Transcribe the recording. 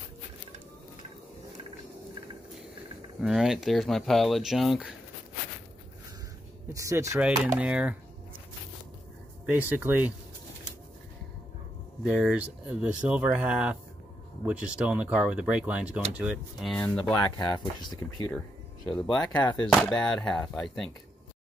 All right, there's my pile of junk. It sits right in there. Basically, there's the silver half, which is still in the car with the brake lines going to it, and the black half, which is the computer. So the black half is the bad half, I think.